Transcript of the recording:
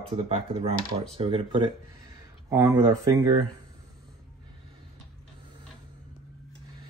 To the back of the round part. So we're going to put it on with our finger.